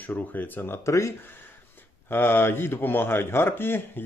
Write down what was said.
Що рухається на 3. Їй допомагають гарпії.